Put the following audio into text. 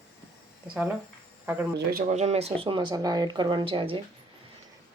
તો ચાલો આગળ જોઈ શકો છો મેં શું શું મસાલા એડ કરવાના છે આજે.